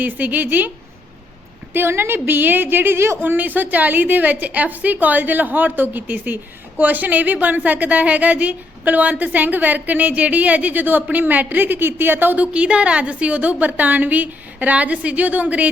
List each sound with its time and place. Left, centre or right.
0.0 s a woman's voice: right
1.7 s a woman's voice: right
12.5 s a woman's voice: right